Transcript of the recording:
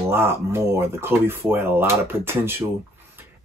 A lot more. The Kobe 4 had a lot of potential.